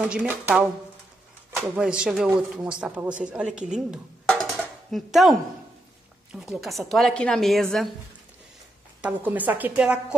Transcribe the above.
De metal. Deixa eu ver o outro, vou mostrar pra vocês. Olha que lindo. Então, vou colocar essa toalha aqui na mesa. Tá, vou começar aqui pela